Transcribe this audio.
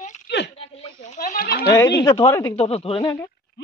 এইদিকে ধর, এদিকে ধর, ধরে নে আগে।